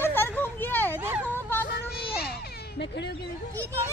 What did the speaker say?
Sir घूम गया है, देखो पागल हो गई है। मैं खड़ी होके देखूं।